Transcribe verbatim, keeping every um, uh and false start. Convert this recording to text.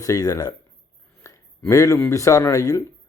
செய்தனர். மேலும் விசாரணையில்.